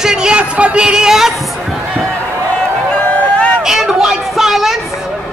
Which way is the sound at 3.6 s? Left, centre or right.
Centre.